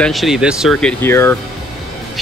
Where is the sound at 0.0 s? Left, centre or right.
Centre.